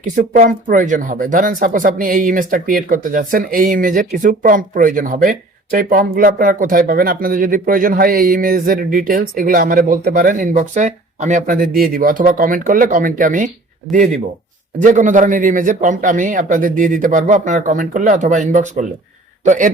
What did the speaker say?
কিছু প্রম্পট প্রয়োজন হবে। ধরেন সাপোজ আপনি এই ইমেজটা ক্রিয়েট করতে যাচ্ছেন, এই ইমেজের কিছু প্রম্পট প্রয়োজন হবে। তো এই প্রম্পটগুলো আপনারা কোথায় পাবেন? আপনাদের যদি প্রয়োজন হয় এই ইমেজের ডিটেলস, এগুলো আমারে বলতে পারেন ইনবক্সে, আমি আপনাদের দিয়ে দিব, অথবা কমেন্ট করলে কমেন্টে আমি দিয়ে দিব। যে কোনো ধরনের ইমেজের প্রম্পট আমি আপনাদের দিয়ে দিতে পারবো, আপনারা কমেন্ট করলে অথবা ইনবক্স করলে। তো এর